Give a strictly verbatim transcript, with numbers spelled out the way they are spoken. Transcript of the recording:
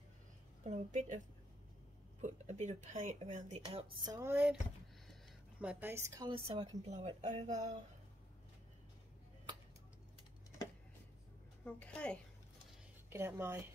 Blow a bit of, put a bit of paint around the outside of my base colour so I can blow it over. Okay, get out my